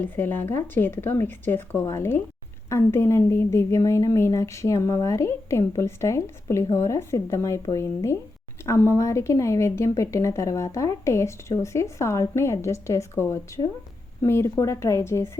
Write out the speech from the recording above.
కలిసేలాగా చేతితో మిక్స్ చేసుకోవాలి. అంతేనండి, దివ్యమైన మీనాక్షి అమ్మవారి టెంపుల్ స్టైల్ పులిహోర సిద్ధమైపోయింది. అమ్మవారికి నైవేద్యం పెట్టిన తర్వాత టేస్ట్ చూసి సాల్ట్ని అడ్జస్ట్ చేసుకోవచ్చు. మీరు కూడా ట్రై చేసి.